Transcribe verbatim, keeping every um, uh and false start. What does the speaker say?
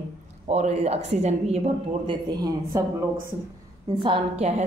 और ऑक्सीजन भी ये भरपूर देते हैं। सब लोग इंसान क्या है।